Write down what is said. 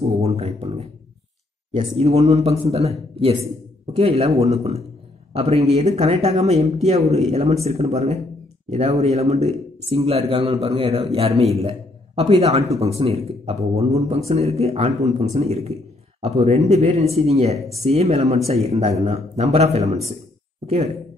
ஒவ்வொன்று கனெக்ட் பண்ணுங்கள். எஸ், இது 1 1 ஃபங்க்ஷன் தானே? எஸ், ஓகே, எல்லாமே ஒன்றுக்கு ஒன்று. அப்புறம் இங்கே எது கனெக்ட் ஆகாமல் எம்டியாக ஒரு எலமெண்ட்ஸ் இருக்குன்னு பாருங்கள். ஏதாவது ஒரு எலமெண்ட்டு சிங்கிளாக இருக்காங்கன்னு பாருங்கள். ஏதாவது யாருமே இல்லை. அப்போ இது on to function இருக்குது. அப்போ 1 1 ஃபங்க்ஷன் இருக்குது, on to one function இருக்குது. அப்போ ரெண்டு பேர் என்ன செய்வீங்க, சேம் எலமெண்ட்ஸாக இருந்தாங்கன்னா number of elements, okay.